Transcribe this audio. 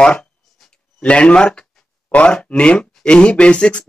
और लैंडमार्क और नेम, यही बेसिक्स।